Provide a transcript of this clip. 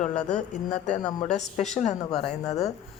ഉള്ളത്. ഇന്നത്തെ നമ്മുടെ സ്പെഷ്യൽ എന്ന് പറയുന്നത്.